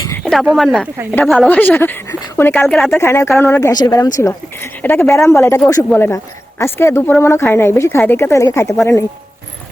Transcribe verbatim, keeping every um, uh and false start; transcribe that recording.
এটা অপমান না, এটা ভালোবাসা। উনি কালকে রাতে খায় না, কারণ ওনার গ্যাসের ব্যায়াম ছিল। এটাকে ব্যায়াম বলে, এটাকে অসুখ বলে না। আজকে দুপুরে মনে হয় খায় নাই, বেশি খাই দেখে তো এদিকে খাইতে পারে নাই।